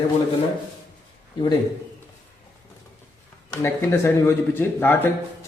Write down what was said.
അതേപോലെ തന്നെ ഇവിടെ നെക്കിന്റെ സൈഡ് യോജിപ്പിച്ച് ഡാട്ട്.